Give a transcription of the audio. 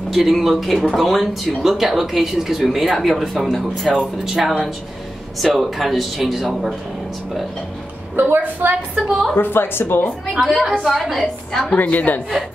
We're going to look at locations because we may not be able to film in the hotel for the challenge. So it kind of just changes all of our plans, but we're flexible. We're flexible. It's going to be good regardless. We're going to get it done.